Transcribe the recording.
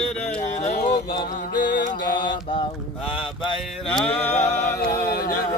Jehovha mudenga. Baba. Yera.